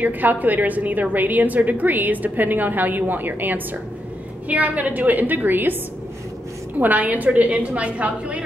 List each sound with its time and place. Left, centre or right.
0.0 s a woman's voice: right
6.8 s a woman's voice: right